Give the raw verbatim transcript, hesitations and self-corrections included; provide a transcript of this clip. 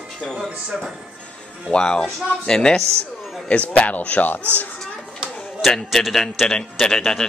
Wow. And this is Battle Shots. Dun, dun, dun, dun, dun, dun, dun, dun.